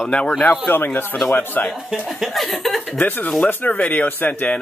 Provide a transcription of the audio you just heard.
Now we're filming this for the website. This is a listener video sent in.